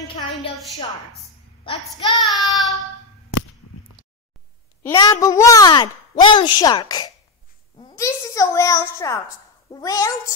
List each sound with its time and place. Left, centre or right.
2.2 s child singing: centre
4.8 s a woman's voice: centre